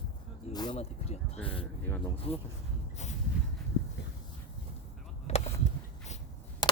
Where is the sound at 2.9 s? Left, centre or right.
Left.